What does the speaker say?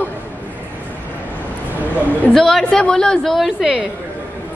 जोर से बोलो, जोर से।